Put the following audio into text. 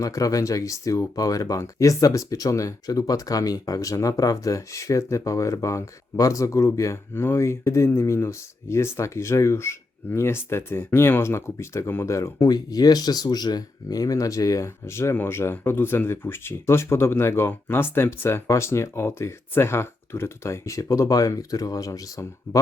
Na krawędziach i z tyłu powerbank jest zabezpieczony przed upadkami, także naprawdę świetny powerbank, bardzo go lubię. No i jedyny minus jest taki, że już niestety nie można kupić tego modelu. Mój jeszcze służy, miejmy nadzieję, że może producent wypuści coś podobnego, następcę właśnie o tych cechach, które tutaj mi się podobają i które uważam, że są